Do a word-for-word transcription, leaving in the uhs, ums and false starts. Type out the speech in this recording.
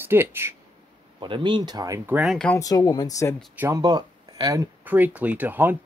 Stitch. But in the meantime, Grand Councilwoman sent Jumba and Pleakley to hunt.